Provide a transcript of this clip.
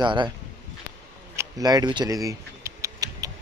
आ रहा है, लाइट भी चली गई।